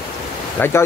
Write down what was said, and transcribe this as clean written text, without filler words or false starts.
Lại cho.